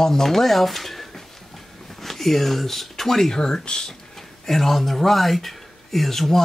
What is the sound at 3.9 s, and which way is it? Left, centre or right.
Speech, centre.